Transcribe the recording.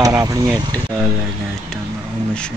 18 اپنی اٹ۔